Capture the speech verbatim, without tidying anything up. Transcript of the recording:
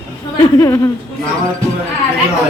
না, আমার একটু।